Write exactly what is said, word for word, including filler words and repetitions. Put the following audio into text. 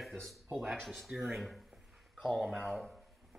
This, pull the actual steering column out.